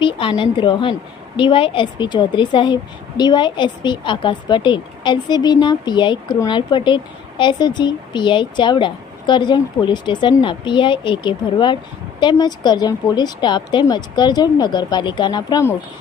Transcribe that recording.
આનંદ Rohan, DYSP Chaudhary સાહેબ, DYSP આકાશ Patel, એલસીબીના PI Krunal Patel, SOG PI Chavda, Karjan police સ્ટેશનના PI એકે ભરવાડ તેમજ કરજણ પોલીસ સ્ટાફ તેમજ કરજણ નગરપાલિકાના પ્રમુખ.